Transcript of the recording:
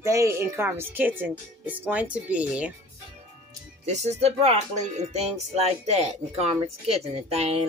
Today in Carmen's Kitchen, it's going to be, this is the broccoli and things like that in Carmen's Kitchen and things.